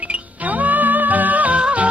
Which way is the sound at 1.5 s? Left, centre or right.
Right.